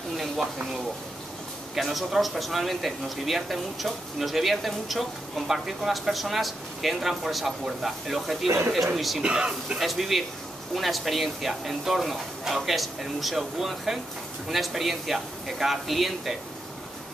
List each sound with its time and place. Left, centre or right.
1.8 s speech: centre
9.2 s speech: right
9.8 s speech: centre